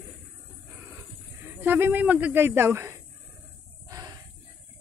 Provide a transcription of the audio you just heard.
Sabi may magga-guide daw.